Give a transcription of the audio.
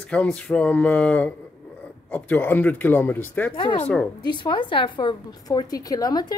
Comes from up to 100 kilometers depth or so. These ones are for 40 kilometers.